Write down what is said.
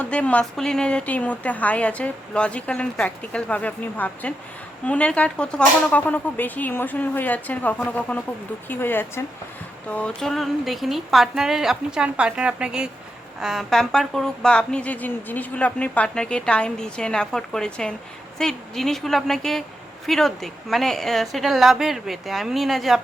মধ্যে masculine energy এই মুহূর্তে হাই আছে, লজিক্যাল অ্যান্ড প্র্যাকটিক্যালভাবে আপনি ভাবছেন। মুনের কার্ড কখনো কখনো খুব বেশি ইমোশনাল হয়ে যাচ্ছেন, কখনো কখনো খুব দুঃখী হয়ে যাচ্ছেন। তো চলুন দেখিনি পার্টনারের, আপনি চান পার্টনার আপনাকে প্যাম্পার করুক, বা আপনি যে জিনিসগুলো আপনি পার্টনারকে টাইম দিয়েছেন, এফোর্ট করেছেন, সেই জিনিসগুলো আপনাকে ফেরত দিক, মানে সেটা লাভের ওয়েতে, এমনি না যে।